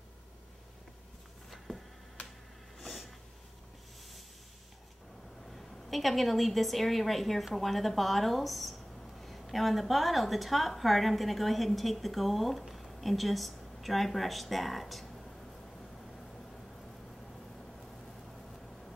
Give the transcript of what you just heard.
I think I'm going to leave this area right here for one of the bottles. Now on the bottle, the top part, I'm going to go ahead and take the gold and just dry brush that.